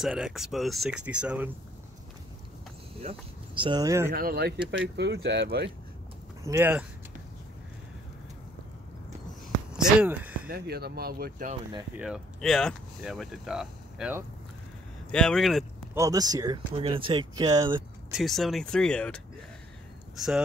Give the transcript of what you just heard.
At Expo 67. Yeah. So yeah. We had a like your fake food there, boy. Yeah. Soon. Next year, the more work down next year. Yeah. Yeah, with the dog. Yeah. Yeah, we're gonna. Well, this year we're gonna take the 273 out. Yeah. So.